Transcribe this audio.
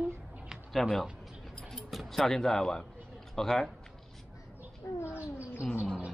这样没有？夏天再来玩，OK？嗯。